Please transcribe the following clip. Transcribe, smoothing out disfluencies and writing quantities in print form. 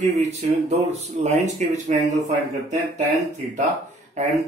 के बीच, दो लाइंस के बीच में एंगल फाइंड करते हैं tan theta and।